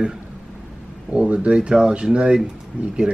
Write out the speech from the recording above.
All the details you need. You get a